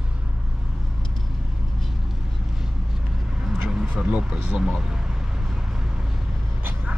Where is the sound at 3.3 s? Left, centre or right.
Centre.